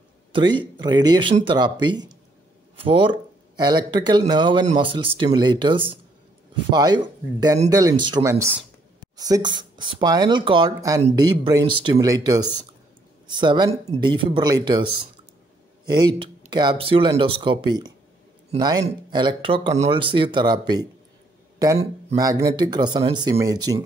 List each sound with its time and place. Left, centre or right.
0.3 s speech: centre